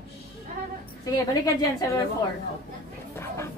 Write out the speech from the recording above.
Sige, balik ka dyan sa level 4.